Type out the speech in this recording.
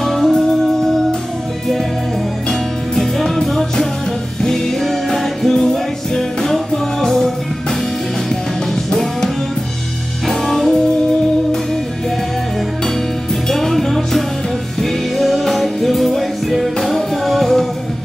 Again. And I'm not trying to feel like a waster no more. And I just wanna hold again. And I'm not trying to feel like a waster no more.